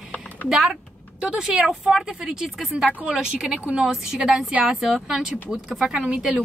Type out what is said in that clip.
Dar totuși ei erau foarte fericiți că sunt acolo și că ne cunosc și că dansează. La început, că fac anumite lucruri.